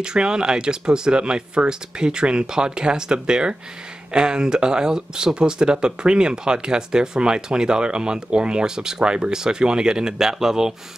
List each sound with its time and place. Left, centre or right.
0.0 s speech: centre